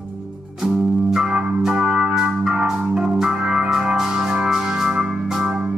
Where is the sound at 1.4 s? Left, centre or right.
Right.